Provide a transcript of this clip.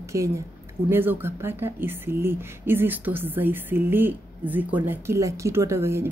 Kenya unaweza ukapata Eastleigh. Hizi stores za Eastleigh ziko na kila kitu, hata.